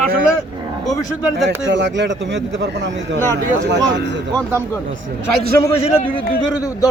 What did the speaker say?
আসলে ভবিষ্যৎবাণী থাকতে এক্সট্রা লাগলে এটা তুমিও দিতে পারবো না, আমি দিতে পারবো। না, ঠিক আছে, কোন দাম কোন? 37 সময় কইছি না, দুই গরু।